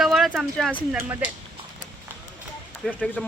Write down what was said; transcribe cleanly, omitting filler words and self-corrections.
जवळच आमच्या सिन्नरमध्ये. टेस्ट एकदम.